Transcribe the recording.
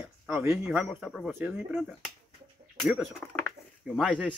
Talvez a gente vai mostrar para vocês a gente plantando. Viu, pessoal? E o mais é isso.